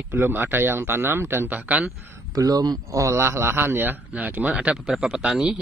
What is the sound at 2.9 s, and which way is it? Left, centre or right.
A man's voice, right.